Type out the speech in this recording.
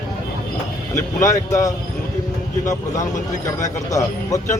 आणि पुन्हा एकदा मोदींजींना प्रधानमंत्री करण्याकरता प्रचंड.